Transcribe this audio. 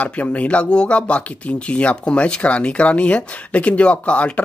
RPM नहीं लागू होगा, बाकी तीन चीज़ें आपको मैच करानी करानी है। लेकिन जब आपका अल्टर